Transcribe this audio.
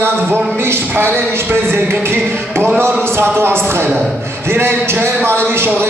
Որ միշտ փայլեն ինչպես երկնքի բոլոր լուսատու աստղերը, լինեն ջերմ արևի շողերի։